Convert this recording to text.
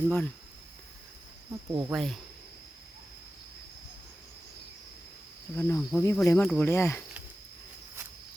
บ่อน มาปลูกไว้ แต่ว่าน้องบ่มีผู้ใดมาดูแล